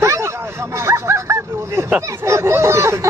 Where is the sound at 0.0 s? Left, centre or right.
Right.